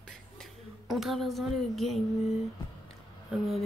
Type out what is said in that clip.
On traverse dans le game.